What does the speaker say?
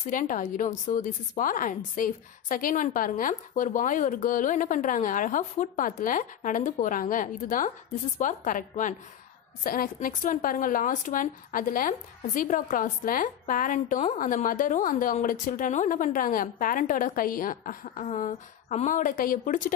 Accident ஆகிடும். So this is for unsafe. Second one பாருங்கள், ஒரு பாய் ஒரு கேர்ளும் என்ன பண்ணுறாங்க? அழகாக ஃபுட் பாத்தில் நடந்து போகிறாங்க. இதுதான் this is for correct one. Next one பாருங்கள், லாஸ்ட் ஒன். அதில் ஜீப்ரா கிராஸில் பேரண்ட்டும் அந்த மதரும் அந்த அவங்களோட சில்ட்ரனும் என்ன பண்ணுறாங்க? பேரண்ட்டோட கை, அம்மாவோட கையை பிடிச்சிட்டு.